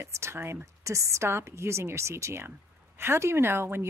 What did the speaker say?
It's time to stop using your CGM. How do you know when you